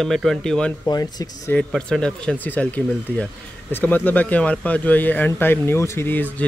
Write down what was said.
हमें 21.68% efficiency cell की मिलती है। इसका मतलब है कि हमारे पास जो है ये N type new series.